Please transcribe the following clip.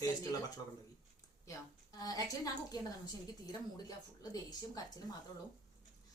ടേസ്റ്റുള്ള ഭക്ഷണമൊക്കെ ഉണ്ടാക്കി. യാ, ആക്ച്വലി ഞാൻ കുക്ക് ചെയ്യേണ്ടതാണ്, പക്ഷെ എനിക്ക് തീരെ മൂടില്ല. ഫുള്ള് ദേഷ്യം കരച്ചിലും മാത്രമേ ഉള്ളൂ.